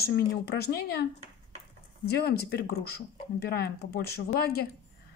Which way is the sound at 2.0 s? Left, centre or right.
Left.